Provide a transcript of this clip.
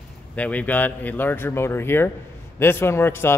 That we've got a larger motor here. This one works off